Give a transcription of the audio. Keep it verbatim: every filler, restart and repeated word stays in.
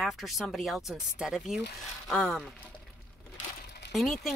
After somebody else instead of you. Um, anything.